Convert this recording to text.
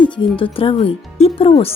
Він до трави і просить.